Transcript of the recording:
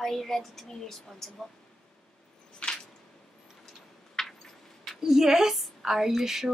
Are you ready to be responsible? Yes. Are you sure?